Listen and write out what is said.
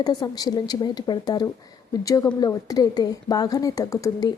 సమస్యల నుంచి బయటపడతారు. ఉద్యోగంలో ఒత్తిడి అయితే బాగానే తగ్గుతుంది.